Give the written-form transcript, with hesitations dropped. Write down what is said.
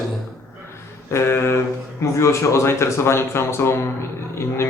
Mówiło się o zainteresowaniu Twoją osobą innymi.